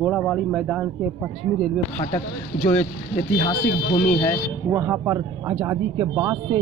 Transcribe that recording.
गोलाबाड़ी मैदान के पश्चिमी रेलवे फाटक जो एक ऐतिहासिक भूमि है, वहाँ पर आज़ादी के बाद से।